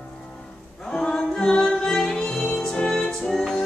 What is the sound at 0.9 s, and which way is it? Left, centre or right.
Music, centre.